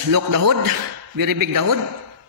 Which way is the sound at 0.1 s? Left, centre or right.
Right.